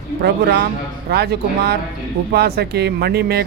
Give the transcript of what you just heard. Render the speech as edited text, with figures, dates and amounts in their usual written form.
ಪ್ರಭುರಾಮ್, Rajkumar, ಉಪಾಸಕಿ ಮಣಿಮೇ.